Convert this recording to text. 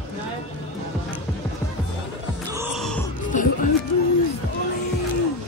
No. Photo booth, Ollie!